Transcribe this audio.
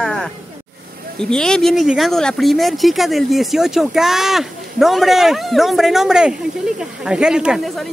Y bien, viene llegando la primer chica del 18K. Nombre, nombre, nombre. Angélica. Angélica.